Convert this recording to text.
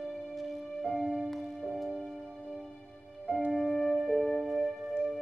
(no speech)